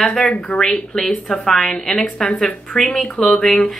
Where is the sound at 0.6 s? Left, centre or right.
Centre.